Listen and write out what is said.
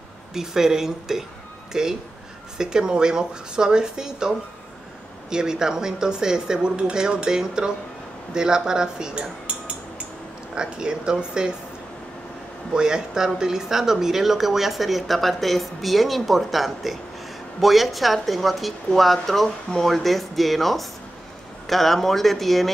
Diferente, ¿ok? Así que movemos suavecito y evitamos entonces ese burbujeo dentro de la parafina. Aquí entonces voy a estar utilizando, miren lo que voy a hacer, y esta parte es bien importante. Voy a echar, tengo aquí 4 moldes llenos. Cada molde tiene